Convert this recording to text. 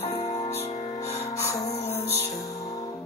Who loves you?